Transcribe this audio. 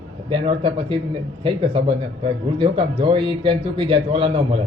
તેનો અર્થ પછી થઈ ગયો સંબંધ. તો ગુરુજી શું કામ, જો એ ટ્રેન ચૂકી જાય તો ઓલા ન મળે.